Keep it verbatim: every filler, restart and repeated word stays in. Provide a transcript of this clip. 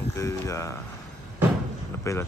គឺនៅពេល។